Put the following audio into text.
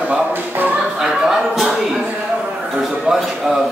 Outreach programs. I gotta believe there's a bunch of